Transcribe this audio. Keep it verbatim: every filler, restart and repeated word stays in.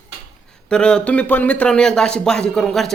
तर तुम्ही पण मित्रांनो एकदा अशी भाजी करून घरच्या.